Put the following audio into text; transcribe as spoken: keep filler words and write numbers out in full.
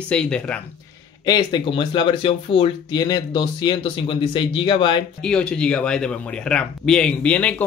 De RAM. Este, como es la versión full, tiene doscientos cincuenta y seis gigabytes y ocho gigabytes de memoria RAM. Bien, viene con